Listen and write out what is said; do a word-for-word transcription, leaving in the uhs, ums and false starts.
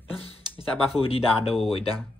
Essa bafurida doida.